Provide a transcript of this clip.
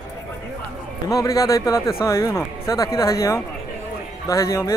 Irmão, obrigado aí pela atenção aí, irmão. Você é daqui da região? Da região mesmo?